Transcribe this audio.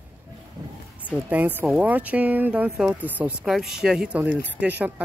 So thanks for watching. Don't fail to subscribe, share, hit on the notification.